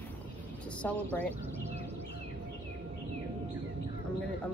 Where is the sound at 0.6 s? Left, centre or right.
Centre.